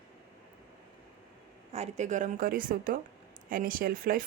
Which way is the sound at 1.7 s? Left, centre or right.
Right.